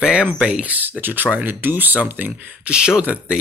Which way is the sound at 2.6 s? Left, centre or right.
Centre.